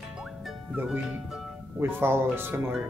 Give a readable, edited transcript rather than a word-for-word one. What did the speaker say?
That we follow a similar